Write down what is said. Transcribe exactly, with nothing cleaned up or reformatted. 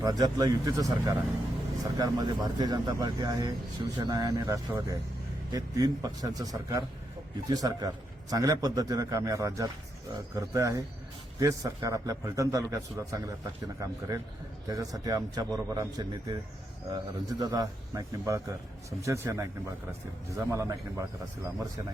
राज्यातलं युतीचं सरकार आहे. सरकारमध्ये भारतीय जनता पार्टी आहे, शिवसेना आहे आणि राष्ट्रवादी आहे. हे तीन पक्षांचं सरकार, युती सरकार चांगल्या पद्धतीनं काम या राज्यात अ, करतं आहे. तेच सरकार आपल्या फलटण तालुक्यात सुद्धा चांगल्या ताकदीनं काम करेल. त्याच्यासाठी आमच्याबरोबर आमचे नेते अ, रणजितदादा नाईक निंबाळकर, शमशेरसिंह नाईक निंबाळकर असतील, जिजामाला नाईक निंबाळकर असतील, अमरसिंह नाईक.